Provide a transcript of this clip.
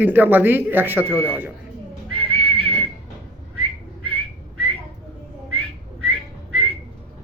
তিনটা মাদি একসাথেও দেওয়া যাবে।